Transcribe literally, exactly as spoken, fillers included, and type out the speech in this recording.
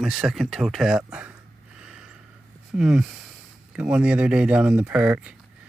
My second toe tap. Hmm. Got one the other day down in the park.